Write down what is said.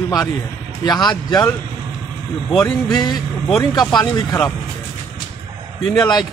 बीमारी है। यहाँ जल बोरिंग का पानी भी खराब हो गया, पीने लायक।